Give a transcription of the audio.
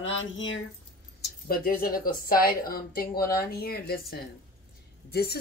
On here, but there's a little side thing going on here. Listen, this is.